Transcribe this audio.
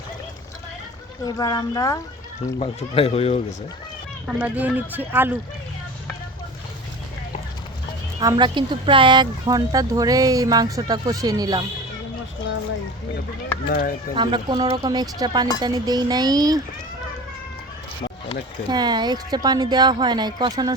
এবার আমরা মাংস প্রায় হয়েও গেছে। আমরা দিয়ে নিচ্ছি আলু। আমরা কিন্তু প্রায় 1 ঘন্টা ধরে এই মাংসটা কষিয়ে নিলাম। না, এটা আমরা কোনো রকম এক্সট্রা পানি টানি দেই নাই। অনেক তেল। হ্যাঁ, এক্সট্রা পানি দেওয়া হয় নাই কষানোর।